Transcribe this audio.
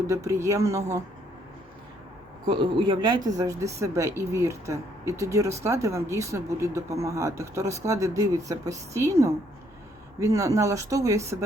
Буде приємного. Уявляйте завжди себе і вірте. І тоді розклади вам дійсно будуть допомагати. Хто розклади дивиться постійно, він налаштовує себе.